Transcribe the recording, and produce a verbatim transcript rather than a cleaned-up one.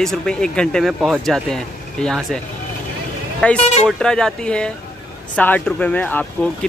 रुपये एक घंटे में पहुंच जाते हैं यहाँ से। गाइस कोटरा जाती है साठ रुपये में आपको।